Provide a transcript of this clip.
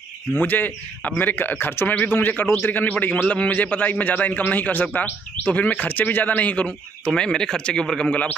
मुझे अब मेरे खर्चों में भी तो मुझे कटौती करनी पड़ेगी। मतलब मुझे पता है कि मैं ज़्यादा इनकम नहीं कर सकता, तो फिर मैं खर्चे भी ज़्यादा नहीं करूँ, तो मैं मेरे खर्चे के ऊपर कम कर। अब।